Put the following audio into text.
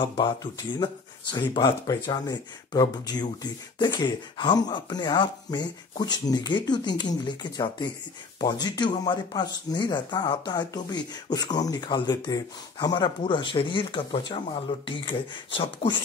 अब बात उठी ना, सही बात पहचाने प्रभु जी उठी। देखिए, हम अपने आप में कुछ निगेटिव थिंकिंग लेके जाते हैं, पॉजिटिव हमारे पास नहीं रहता, आता है तो भी उसको हम निकाल देते हैं। हमारा पूरा शरीर का त्वचा मान लो ठीक है, सब कुछ।